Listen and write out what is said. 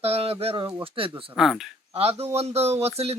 ಬೇರೆ ಅಷ್ಟೇ ಇದ್ವು ಸರ್. ಹಾಂ ರೀ. ಅದು ಒಂದು ಹೊಸಲಿ.